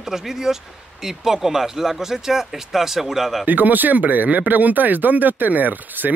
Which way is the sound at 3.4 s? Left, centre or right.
Right.